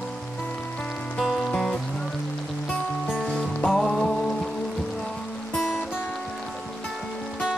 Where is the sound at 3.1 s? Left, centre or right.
Centre.